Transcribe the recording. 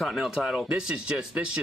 Continental title. This just